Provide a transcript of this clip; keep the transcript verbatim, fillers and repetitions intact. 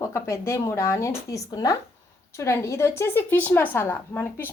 ఒక పెద్ద మూడు ఆనియన్స్ తీసుకున్నా. చూడండి, ఇది వచ్చేసి ఫిష్ మసాలా. మనకి ఫిష్.